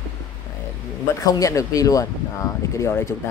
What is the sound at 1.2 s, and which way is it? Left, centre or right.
Speech, left.